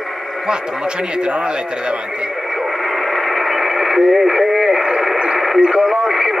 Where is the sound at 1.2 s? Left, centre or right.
Right.